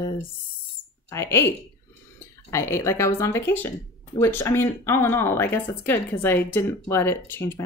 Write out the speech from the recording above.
I ate. I ate like I was on vacation, which, I mean, all in all, I guess it's good because I didn't let it change my